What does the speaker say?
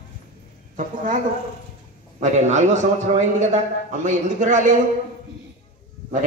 తప్పు కాదు. మరి 4వ సంవత్సరం అయింది కదా, అమ్మాయి ఎందుకు రాలేదు? మరి?